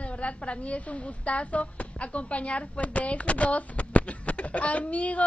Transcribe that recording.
De verdad, para mí es un gustazo acompañar pues de esos dos amigos.